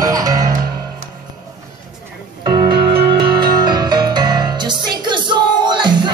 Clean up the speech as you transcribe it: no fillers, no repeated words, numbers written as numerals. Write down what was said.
Just think 'cause all I